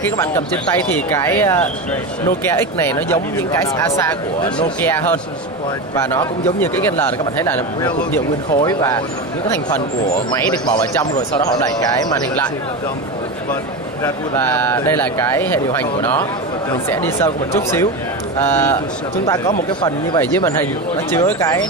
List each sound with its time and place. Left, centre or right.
1.1 s speech: centre
4.6 s speech: centre
10.7 s speech: centre
14.0 s speech: centre